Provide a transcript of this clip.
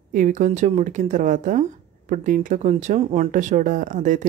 ఇవి కొంచెం ఉడికిన తర్వాత ఇప్పుడు దీంట్లో కొంచెం వంట సోడా, అదే.